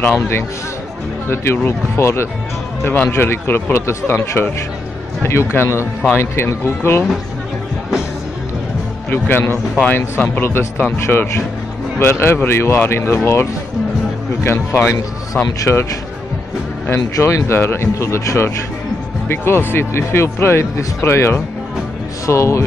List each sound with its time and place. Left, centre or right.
0.0 s speech: left
2.8 s speech: left
9.1 s speech: left
10.4 s speech: left
17.5 s speech: left